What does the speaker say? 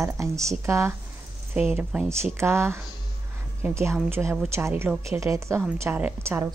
अंशिका, फिर वंशिका, क्योंकि हम जो है वो चार ही लोग खेल रहे थे तो हम चारों।